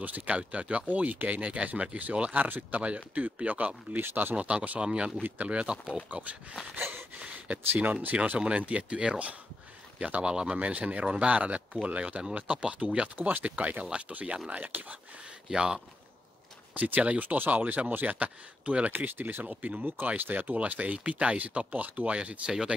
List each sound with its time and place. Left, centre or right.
0.0 s speech: right
4.0 s speech: right
4.4 s speech: right
6.8 s a sound: right
7.2 s speech: right
15.5 s speech: centre
16.7 s speech: right
18.9 s speech: right
19.4 s speech: right